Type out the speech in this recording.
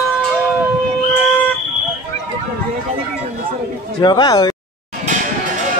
ଝିଅ ବା।